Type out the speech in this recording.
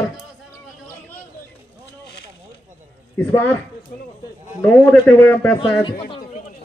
इस बार 9 देते हुए अंपायर शायद।